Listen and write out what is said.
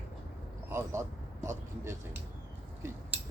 아, 나도 군대에서.